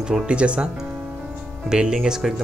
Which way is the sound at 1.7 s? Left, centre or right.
Centre.